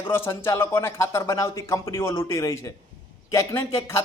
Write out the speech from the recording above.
Agro સંચાલકોને ખાતર બનાવતી કંપનીઓ લૂંટી રહી છે. ક્યાંક ને ક્યાંક.